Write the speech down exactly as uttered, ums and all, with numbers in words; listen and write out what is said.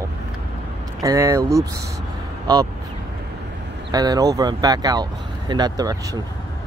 And then it loops up and then over and back out in that direction.